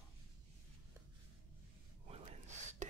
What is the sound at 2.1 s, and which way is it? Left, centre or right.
Gasp, centre.